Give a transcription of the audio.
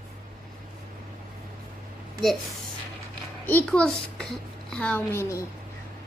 This equals how many?